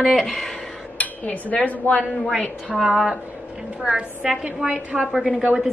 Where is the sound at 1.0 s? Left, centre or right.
Left.